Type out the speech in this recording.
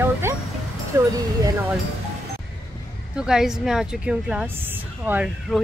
बोलते हैं, story and all. तो गाइज मैं आ चुकी हूँ क्लास और रोहित।